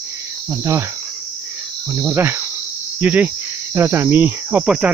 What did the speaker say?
अन्त भन्नुपर्दा यो चाहिँ यसलाई चाहिँ हामी अप्पर चार।